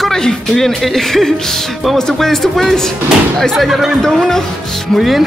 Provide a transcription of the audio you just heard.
Corre. Muy bien. Vamos, tú puedes, tú puedes. Ahí está, ya reventó uno. Muy bien.